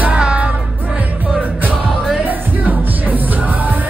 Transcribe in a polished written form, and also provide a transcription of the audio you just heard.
I'm praying for the calling.